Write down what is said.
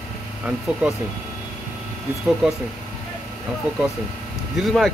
And focusing. It's focusing and focusing. The reason why I